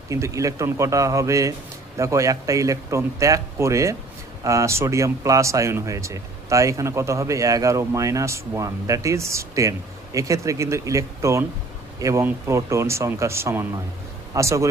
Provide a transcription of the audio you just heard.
কিন্তু ইলেকট্রন কটা হবে? দেখো, একটা ইলেকট্রন ত্যাগ করে sodium plus ion হয়েছে, তাই এখানে কত হবে? 11 minus 1, that is 10। এক্ষেত্রে কিন্তু ইলেকট্রন এবং প্রোটন সংখ্যা সমান নয়। আশা করি।